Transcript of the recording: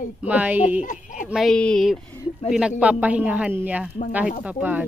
May pinagpapahingahan niya kahit papaano.